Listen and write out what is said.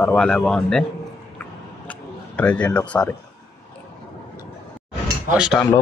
పర్వాలే, బాగుంది. ట్రై చేయండి ఒకసారి. బస్ స్టాండ్లో.